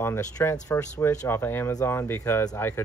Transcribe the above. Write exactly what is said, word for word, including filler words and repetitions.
On this transfer switch off of Amazon because I could